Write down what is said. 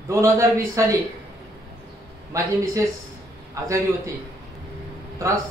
2020 साली माझी मिसेस आजारी होती, त्रास.